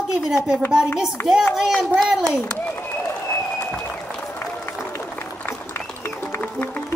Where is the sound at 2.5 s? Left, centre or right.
Left.